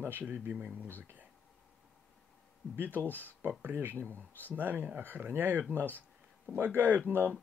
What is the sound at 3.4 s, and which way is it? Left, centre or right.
Speech, right.